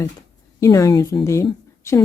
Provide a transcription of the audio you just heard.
Evet, yine ön yüzündeyim. Şimdi